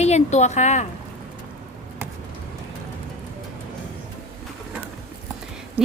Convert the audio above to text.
เย็นตัวค่ะ